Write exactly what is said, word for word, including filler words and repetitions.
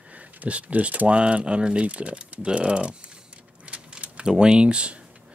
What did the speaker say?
This, this twine underneath the, the, uh, the wings.